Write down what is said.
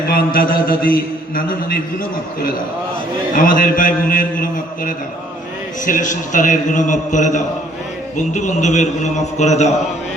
দাদা দাদি নানা নানির গুনাহ মাফ করে দাও, আমাদের ভাই বোনের গুনাহ মাফ করে দাও, ছেলে সন্তানের গুনাহ মাফ করে দাও, বন্ধু বান্ধবের গুনাহ মাফ করে দাও।